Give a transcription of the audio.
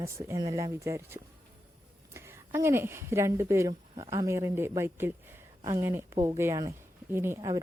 എന്നെല്ലാം വിചാരിച്ചു. അങ്ങനെ രണ്ടുപേരും അമീറിന്റെ ബൈക്കിൽ അങ്ങനെ പോവുകയാണ്. ഇനി അവർ.